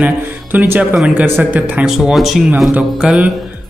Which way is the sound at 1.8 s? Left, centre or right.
Centre.